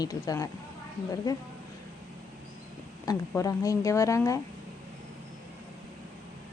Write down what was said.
இருக்காங்க. பாருங்க, அங்கே போகிறாங்க, இங்கே வராங்க.